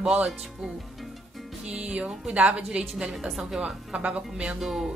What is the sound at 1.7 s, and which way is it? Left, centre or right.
A woman's voice, right.